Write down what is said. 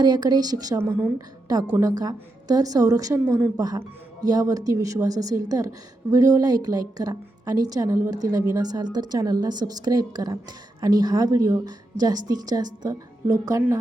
कार्याकडे शिक्षा म्हणून टाकू नका, तर संरक्षण म्हणून पहा. यावरती विश्वास असेल तर व्हिडिओला एक लाईक करा आणि चॅनलवरती नवीन असाल तर चॅनलला सबस्क्राईब करा आणि हा व्हिडिओ जास्तीत जास्त लोकांना.